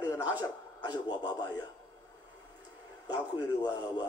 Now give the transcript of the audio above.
Dhigana cashar, casharku waa baaba'aya. Waxaan ku yidhi waa.